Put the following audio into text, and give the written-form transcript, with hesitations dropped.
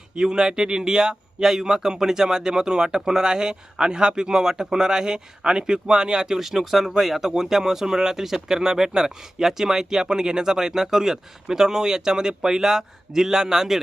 United India या विमा कंपनीच्या माध्यमातून वाटप होणार आहे आणि हा पीक विमा वाटप होणार आहे. आणि पीक विमा आणि अतिवृष्टी नुकसान भरपाई आता कोणत्या महसूल मंडळातील शेतकऱ्यांना भेटणार याची माहिती आपण घेण्याचा प्रयत्न करूयात. मित्रांनो, याच्यामध्ये पहिला जिल्हा नांदेड.